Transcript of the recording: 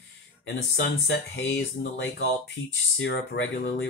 In a sunset haze in the lake all peach syrup regularly